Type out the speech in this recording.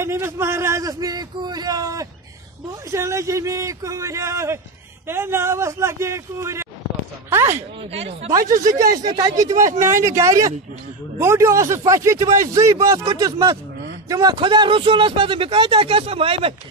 أمِس مہرازس میٛٲنۍ کوٗر آے، بوشن لٔجی میٛٲنۍ کوٗر آے، ہے ناوس لگے کوٗر۔ ہا؟ بچہِ زٕ تہِ ٲسۍ نہٕ تَتہِ، تِم ٲسۍ میانہِ گرِ۔ بوٚڑ اوسُس پۄپھِ، تِم ٲسۍ زٕے، بہٕ اوسُس کُٹھِس منٛز۔ تِمو خۄدا رسوٗلس منٛز مےٚ کۭتیاہ قسم ہٲومٕتۍ۔